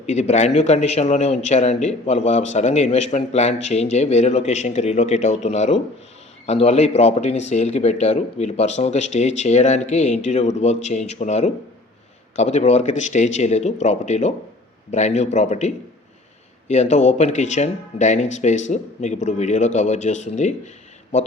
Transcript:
ఇది brand new కండిషన్లోనే ఉంచారండి. వాళ్ళు సడన్గా investment plan change అయ్యి వేరే లొకేషన్కి రీలొకేట్ అవుతున్నారు. అందువల్ల ఈ ప్రాపర్టీని సేల్కి పెట్టారు. వీళ్ళు పర్సనల్గా స్టే చేయడానికి interior wood work చేయించుకున్నారు. కాకపోతే ఇప్పటివరకు అయితే స్టే చేయలేదు ప్రాపర్టీలో. Brand new property. ఇదంతా open kitchen, dining space మీకు ఇప్పుడు వీడియోలో కవర్ చేస్తుంది. మొత్తం.